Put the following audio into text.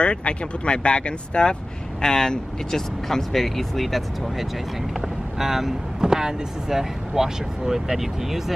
I can put my bag and stuff, and it just comes very easily. That's a tow hitch, I think. And this is a washer fluid that you can use.